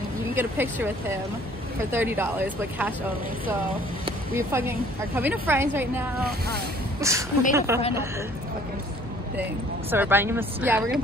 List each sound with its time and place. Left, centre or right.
0.4 s a woman's voice: centre
1.9 s a woman's voice: centre
4.3 s a woman's voice: centre
9.4 s a woman's voice: centre